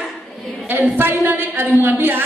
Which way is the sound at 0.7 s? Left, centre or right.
Right.